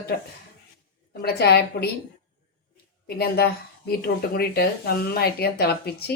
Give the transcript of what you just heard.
നമ്മുടെ ചായപ്പൊടി പിന്നെന്താ ബീട്രൂട്ടും കൂടി ഇട്ട് നന്നായിട്ട് ഞാൻ തിളപ്പിച്ച്.